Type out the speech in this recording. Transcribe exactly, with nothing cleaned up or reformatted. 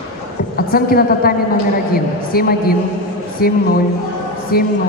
Оценки на татами номер один. семь один, семь ноль, семь ноль.